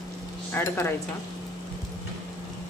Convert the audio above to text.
Add करायचा.